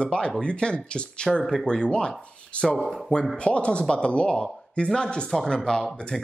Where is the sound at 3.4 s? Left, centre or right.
Left.